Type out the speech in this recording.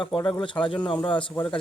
কোয়ার্টারগুলো ছাড়ার জন্য আমরা সুপারের কাছে।